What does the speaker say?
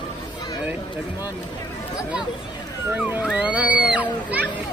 Ready? Look at mommy. Ready?